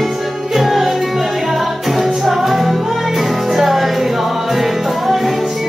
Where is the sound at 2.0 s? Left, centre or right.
Centre.